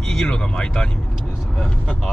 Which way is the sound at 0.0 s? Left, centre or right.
Centre.